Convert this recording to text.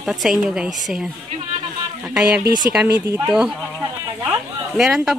Sa inyo guys, ayan. Kaya busy kami dito. Meron pa.